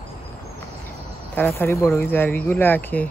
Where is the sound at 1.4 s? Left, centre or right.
Centre.